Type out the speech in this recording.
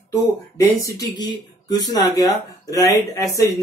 तो डेंसिटी की क्वेश्चन आ गया, राइट SI।